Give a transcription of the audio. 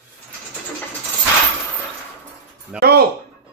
No. Go!